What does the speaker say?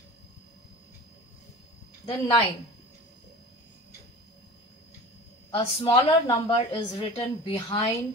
Then 9. A smaller number is written behind.